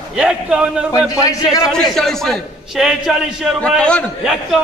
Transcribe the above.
51 रुपये, 4500 रुपये, 4600 रुपये, 51.